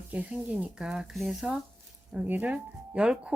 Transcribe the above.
개 생기니까. 그래서 여기를 10코.